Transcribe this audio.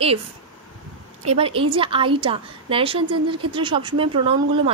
F. এবার এই যে আইটা, ন্যারেশন চেঞ্জের ক্ষেত্রে সবসময় প্রোনাউনগুলো।